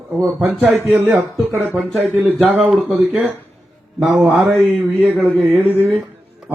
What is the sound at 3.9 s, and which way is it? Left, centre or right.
Speech, centre.